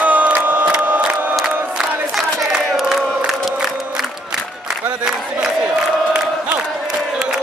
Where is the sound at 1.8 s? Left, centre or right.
Centre.